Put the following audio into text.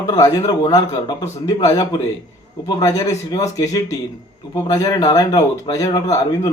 Rajendra गोनारकर, doctor Sandeep Rajapure, उपप्राचार्य Shrinivas केशेट्टी, उपप्राचार्य Narayan Raut, प्राचार्य doctor Arvind.